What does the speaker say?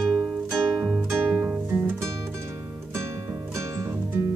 (no speech)